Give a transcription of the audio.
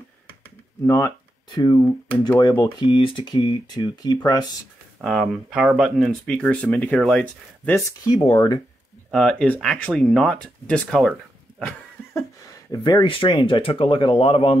Not too enjoyable keys to key press. Power button and speakers, some indicator lights. This keyboard is actually not discolored. Very strange. I took a look at a lot of